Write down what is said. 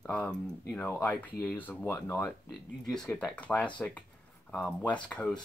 You know, IPAs and whatnot. You just get that classic West Coast.